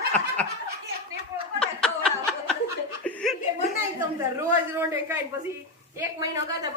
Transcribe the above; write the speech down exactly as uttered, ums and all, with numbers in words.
એક ઢેફળો કોને ખવડાવો? કે બનાવી તમ તાર રોજ રોંઢે ખાઈને પછી એક મહિનો ખાધા.